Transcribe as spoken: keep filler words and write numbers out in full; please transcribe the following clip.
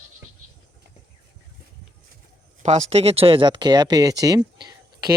পাঁচ থেকে ছয় জাত কেয়া পেয়েছি।